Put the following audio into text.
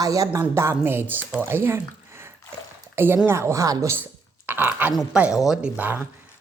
Ng damage. O, ayan. Ayan nga, o halos, ano pa, eh, oh, di ba?